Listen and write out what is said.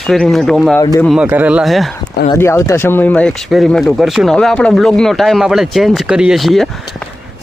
એક્સપેરિમેન્ટો અમે આ ડેમમાં કરેલા છે અને હજી આવતા સમયમાં એક્સપેરિમેન્ટો કરશું ને. હવે આપણા બ્લોગનો ટાઈમ આપણે ચેન્જ કરીએ છીએ.